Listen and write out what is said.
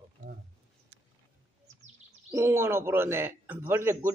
हाँ। ऊंगणो परो ने फट।